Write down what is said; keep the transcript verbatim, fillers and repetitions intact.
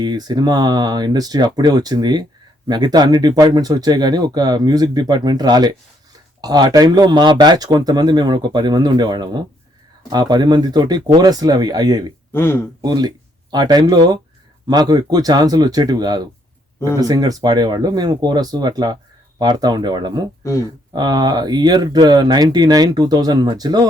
Cinema industry అప్పుడే వచ్చింది. మిగతా అన్ని డిపార్ట్మెంట్స్ వచ్చాయి కానీ ఒక మ్యూజిక్ డిపార్ట్మెంట్ రాలే. ఆ టైంలో మా బ్యాచ్ కొంతమంది, మేము ఒక పది మంది ఉండేవాళ్ళము. ఆ పది మందితోటి కోరస్లు అవి అయ్యేవి. ఉమ్, ఓన్లీ ఆ టైంలో మాకు ఎక్కువ ఛాన్సులు వచ్చేటివి కాదు. పెద్ద సింగర్స్ పాడేవాళ్ళు, మేము కోరస్ అట్లా పాడుతూ ఉండేవాళ్ళము. ఉమ్, Year ninety nine two thousand మధ్యలో.